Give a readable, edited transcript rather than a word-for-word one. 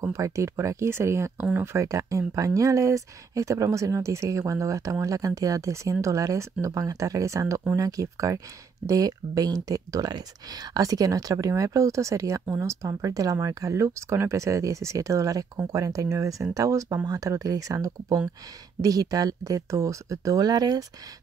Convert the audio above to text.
Compartir por aquí sería una oferta en pañales. Esta promoción nos dice que cuando gastamos la cantidad de $100 nos van a estar realizando una gift card de $20. Así que nuestro primer producto sería unos Pampers de la marca Loops con el precio de $17.49. Vamos a estar utilizando cupón digital de $2.